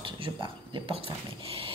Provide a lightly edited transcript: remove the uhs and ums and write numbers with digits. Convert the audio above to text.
Je parle, les portes fermées.